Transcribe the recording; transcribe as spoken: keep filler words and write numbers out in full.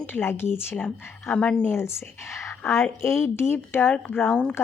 লাগিয়েছিলাম আমার নেলসে। আর এই deep dark brown.